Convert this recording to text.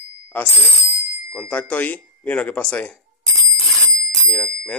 Hace contacto y miren lo que pasa ahí. Miren, ¿ven?